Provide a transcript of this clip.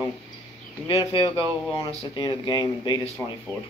He got a field goal on us at the end of the game and beat us 24.